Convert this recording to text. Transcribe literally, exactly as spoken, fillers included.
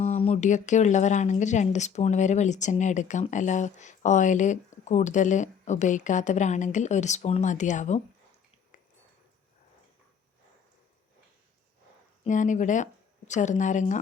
മുടിയൊക്കെ ഉള്ളവരാണെങ്കിൽ രണ്ട് സ്പൂൺ വരെ വെളിച്ചെണ്ണ എടുക്കാം. അല്ല, ഓയിൽ കൂടുതൽ ഉപയോഗിക്കാത്തവരാണെങ്കിൽ ഒരു സ്പൂൺ മതിയാവും. ഞാനിവിടെ ചെറുനാരങ്ങ.